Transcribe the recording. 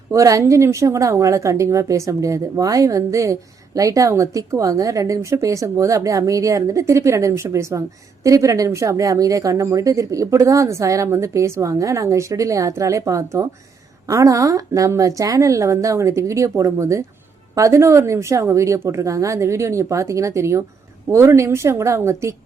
ஒரு 5 நிமிஷம் கூட அவங்களால கண்டினியூவாக பேச முடியாது. வாய் வந்து லைட்டாக அவங்க திக்குவாங்க. 2 நிமிஷம் பேசும்போது அப்படியே அமைதியாக இருந்துட்டு திருப்பி 2 நிமிஷம் பேசுவாங்க. திருப்பி 2 நிமிஷம் அப்படியே அமைதியாக கண்ணை மூடிட்டு திருப்பி இப்படி தான் அந்த சாய்ராம் வந்து பேசுவாங்க. நாங்கள் ஷிரடியில் யாத்திராலே பார்த்தோம். ஆனால் நம்ம சேனலில் வந்து அவங்க நேற்று வீடியோ போடும்போது 11 நிமிஷம் அவங்க வீடியோ போட்டிருக்காங்க. அந்த வீடியோ நீங்கள் பார்த்தீங்கன்னா தெரியும், ஒரு நிமிஷம் கூட அவங்க.